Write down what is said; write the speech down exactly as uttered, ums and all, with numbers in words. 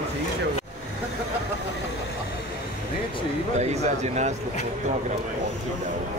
Neće Ivan Da izađe naslov fotograf pokidao.